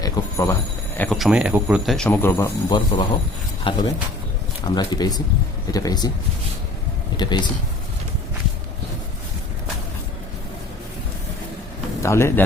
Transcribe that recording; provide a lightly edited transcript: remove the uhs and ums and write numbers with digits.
একক প্রবাহ, একক সময়ে একক পুরুত্বে সমগ্র ভর প্রবাহ হার হবে। আমরা কি পেয়েছি? এটা পেয়েছি, এটা পেয়েছি। তাহলে।